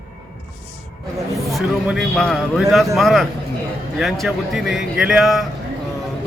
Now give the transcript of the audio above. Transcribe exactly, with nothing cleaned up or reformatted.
शिरोमणी महा रोहिदास महाराज यांच्या वतीने गेल्या अ,